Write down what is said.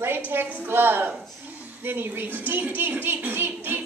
Latex glove. Then he reached deep, deep, deep, deep, deep.